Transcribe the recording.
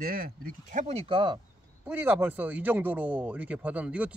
네, 이렇게 캐보니까 뿌리가 벌써 이 정도로 이렇게 벗었는데, 이것도.